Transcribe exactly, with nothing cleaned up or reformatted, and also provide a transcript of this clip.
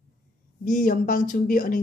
미 연방준비은행.